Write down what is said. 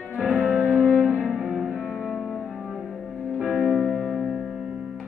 (no speech)